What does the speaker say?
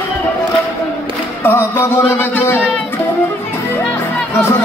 Απαγορεύεται.